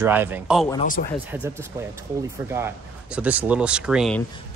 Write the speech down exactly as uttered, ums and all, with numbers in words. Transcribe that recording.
Driving. Oh, and also has heads-up display. I totally forgot. So this little screen.